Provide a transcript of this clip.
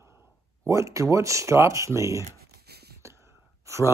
What stops me from